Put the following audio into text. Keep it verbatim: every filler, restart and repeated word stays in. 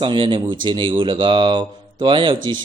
ဆောင်ရွက်နေမှုအခြေအနေကို၎င်း သွားရောက်ကြည့်ရှု။